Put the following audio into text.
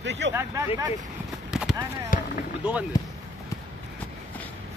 देखियो। दो बंदे।